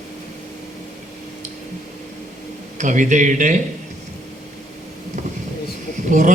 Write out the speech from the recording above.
കവിതയുടെ പുറ.